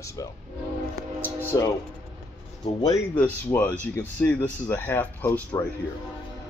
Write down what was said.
Belt. So the way this was, you can see this is a half post right here.